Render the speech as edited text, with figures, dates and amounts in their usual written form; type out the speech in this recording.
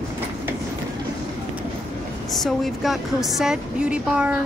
So we've got Cosette Beauty Bar.